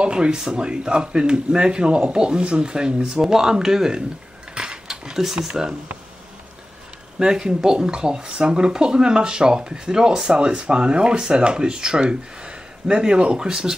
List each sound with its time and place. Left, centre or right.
0.0 s speech: right
7.2 s speech: centre